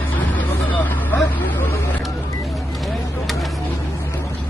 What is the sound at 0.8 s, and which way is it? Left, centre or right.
Vehicle, left.